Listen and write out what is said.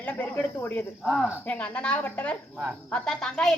வெள்ளம் பெருக்கெடுத்து ஓடியது. எங்க அண்ணனாகப்பட்டவர் அத்தா தங்காய்.